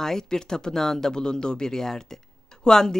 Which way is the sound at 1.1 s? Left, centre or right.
Left.